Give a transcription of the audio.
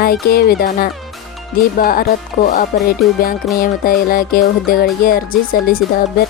ಆಯ್ಕೆಯ ವಿಧಾನ: The Bharat cooperative bank ನಿಯಮಿತ ಇಲಾಖೆಯ ಹುದ್ದೆಗಳಿಗೆ ಅರ್ಜಿ ಸಲ್ಲಿಸಿದ ಅಭ್ಯರ್ಥಿ.